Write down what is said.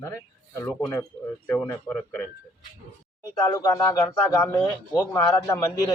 લોકોને તેઓને પરત કરેલ છે. તાલુકાના ગણતા ગામે ગોગા મહારાજના મંદિરે.